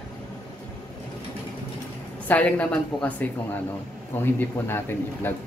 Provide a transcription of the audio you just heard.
Sayang naman po kasi kung hindi po natin i-vlog.